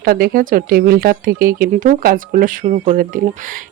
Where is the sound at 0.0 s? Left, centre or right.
Right.